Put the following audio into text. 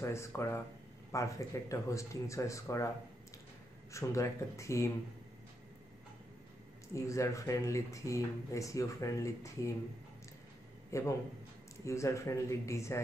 Choice করা, perfect একটা hosting choice করা, সুন্দর একটা theme, user friendly theme, SEO friendly theme এবং user friendly design.